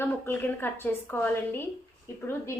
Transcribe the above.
ముక్కల కింద కట్ చేసుకోవాలండి. ఇప్పుడు దీన్ని